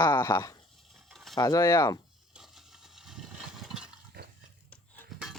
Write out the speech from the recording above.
હા હા હા, જો એમ.